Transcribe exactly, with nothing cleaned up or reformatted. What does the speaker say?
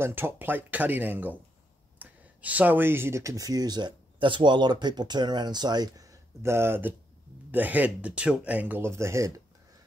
And top plate cutting angle. So easy to confuse that. That's why a lot of people turn around and say the, the, the head, the tilt angle of the head.